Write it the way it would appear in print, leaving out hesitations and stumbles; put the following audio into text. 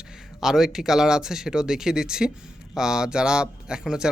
আরও একটি কালার আছে, সেটাও দেখিয়ে দিচ্ছি। যারা এখনও